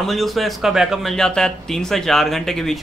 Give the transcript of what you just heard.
Normal use पे इसका backup मिल जाता है 3 से 4 घंटे के बीच।